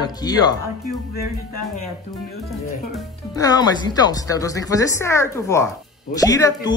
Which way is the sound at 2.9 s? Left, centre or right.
Centre.